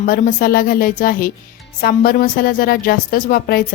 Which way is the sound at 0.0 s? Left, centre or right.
Left.